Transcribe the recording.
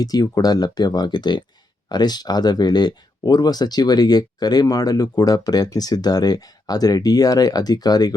ಮಾಹಿತಿಯು ಕೂಡ ಲಭ್ಯವಾಗಿದೆ. ಅರೆಸ್ಟ್ ಆದ ವೇಳೆ ಓರ್ವ ಸಚಿವರಿಗೆ ಕರೆ ಮಾಡಲು ಕೂಡ ಪ್ರಯತ್ನಿಸಿದ್ದಾರೆ. ಆದರೆ ಡಿಆರ್ಐ ಅಧಿಕಾರಿಗಳು.